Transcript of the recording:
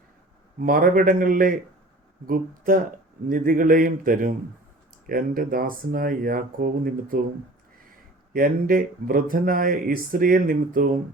മറവിടങ്ങളിലെ ഗുപ്തനിധികളെയും തരും. എന്റെ ദാസനായ യാക്കോബ് നിമിത്തവും എന്റെ വൃദ്ധനായ ഇസ്രായേൽ നിമിത്തവും.